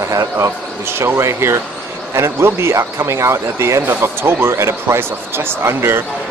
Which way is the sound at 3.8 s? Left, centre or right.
Right.